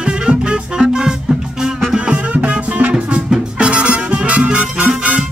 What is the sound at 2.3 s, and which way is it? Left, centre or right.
Music, right.